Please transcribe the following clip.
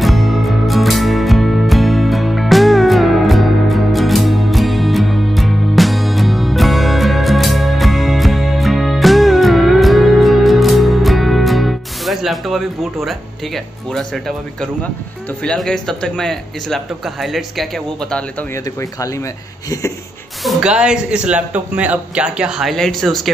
तो guys laptop अभी boot हो रहा है, ठीक है, पूरा सेटअप अभी करूँगा। तो फिलहाल गाइस तब तक मैं इस लैपटॉप का हाईलाइट्स क्या क्या वो बता लेता हूँ। ये देखो ये खाली में। तो गाइस इस लैपटॉप में अब क्या क्या हाईलाइट्स है उसके।